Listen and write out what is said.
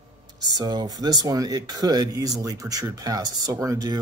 So for this one, it could easily protrude past. So what we're gonna do